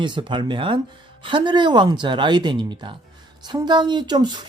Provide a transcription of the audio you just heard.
에서 발매한 하늘의 왕자 라이덴입니다. 상당히 좀